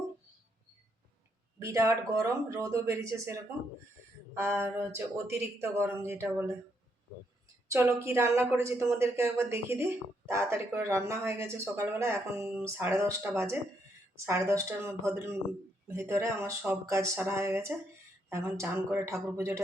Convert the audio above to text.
বিরাট গরম, রোদও বেরিয়েছে সেরকম, আর হচ্ছে অতিরিক্ত গরম যেটা বলে। চলো কি রান্না করেছি তোমাদেরকে একবার দেখিয়ে দিই। তাড়াতাড়ি করে রান্না হয়ে গেছে সকালবেলা, এখন 10:30 বাজে। 10:30টার ভেতরে আমার সব কাজ সারা হয়ে গেছে। এখন চান করে ঠাকুর পুজোটা।